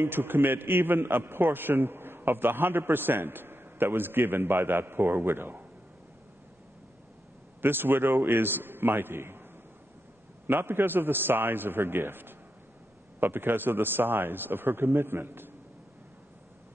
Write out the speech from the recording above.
To commit even a portion of the 100% that was given by that poor widow. This widow is mighty, not because of the size of her gift, but because of the size of her commitment.